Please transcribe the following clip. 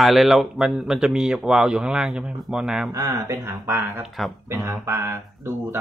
เลยเรามันจะมีวาล์วอยู่ข้างล่างใช่ไหมหม้อน้ำ เป็นหางปลาครับ ครับ เป็นหางปลาดูตาม